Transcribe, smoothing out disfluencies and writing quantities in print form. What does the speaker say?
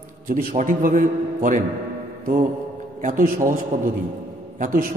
যদি সঠিকভাবে করেন তো এতই সহজ পদ্ধতি, এতই।